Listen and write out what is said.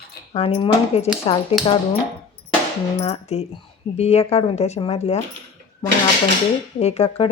आणि मग त्याचे सालटे काढून, ते बिया काढून त्याच्यामधल्या, मग आपण ते एका.